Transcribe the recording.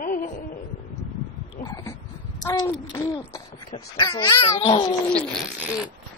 Catch the whole thing because he's kicking his feet.